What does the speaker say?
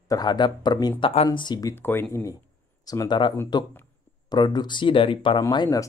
terhadap permintaan si Bitcoin ini. Sementara untuk produksi dari para miners.